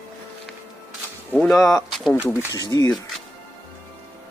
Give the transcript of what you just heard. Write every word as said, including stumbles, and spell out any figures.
هنا قمت بالتجدير.